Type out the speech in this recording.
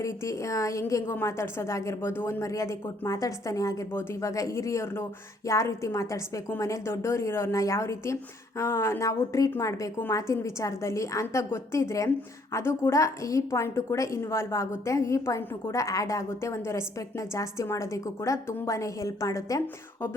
ರೀತಿ ಹೆಂಗೆಂಗೋ ಮಾತಾಡ್ಸೋದಾಗಿರ್ಬೋದು, ಒಂದು ಮರ್ಯಾದೆ ಕೊಟ್ಟು ಮಾತಾಡಿಸ್ತಾನೆ ಆಗಿರ್ಬೋದು. ಇವಾಗ ಹಿರಿಯವ್ರನ್ನು ಯಾವ ರೀತಿ ಮಾತಾಡಿಸ್ಬೇಕು, ಮನೇಲಿ ದೊಡ್ಡೋರು ಇರೋರನ್ನ ಯಾವ ರೀತಿ ನಾವು ಟ್ರೀಟ್ ಮಾಡಬೇಕು ಮಾತಿನ ವಿಚಾರದಲ್ಲಿ ಅಂತ ಗೊತ್ತಿದ್ದರೆ ಅದು ಕೂಡ ಈ ಪಾಯಿಂಟು ಕೂಡ ಇನ್ವಾಲ್ವ್ ಆಗುತ್ತೆ, ಈ ಪಾಯಿಂಟ್ನು ಕೂಡ ಆ್ಯಡ್ ಆಗುತ್ತೆ. ಒಂದು ರೆಸ್ಪೆಕ್ಟ್ನ ಜಾಸ್ತಿ ಮಾಡೋದಕ್ಕೂ ಕೂಡ ತುಂಬಾ ಹೆಲ್ಪ್ ಮಾಡುತ್ತೆ. ಒಬ್ಬ.